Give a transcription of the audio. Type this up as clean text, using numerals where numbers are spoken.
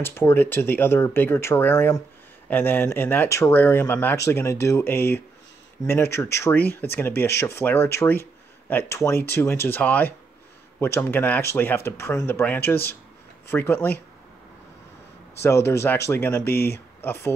Transport it to the other bigger terrarium. And then in that terrarium, I'm actually going to do a miniature tree. It's going to be a Schefflera tree at 22 inches high, which I'm going to actually have to prune the branches frequently. So there's actually going to be a full